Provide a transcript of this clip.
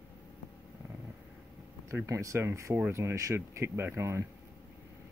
3.74 is when it should kick back on.